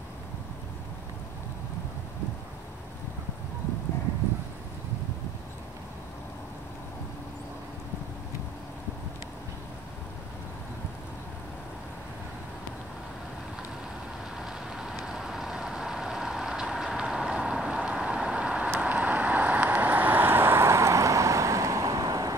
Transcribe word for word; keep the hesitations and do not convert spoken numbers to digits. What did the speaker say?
(no speech)